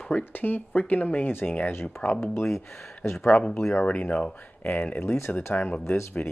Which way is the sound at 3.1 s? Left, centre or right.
Left.